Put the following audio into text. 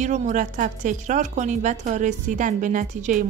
رو مرتب تکرار کنید و تا رسیدن به نتیجه.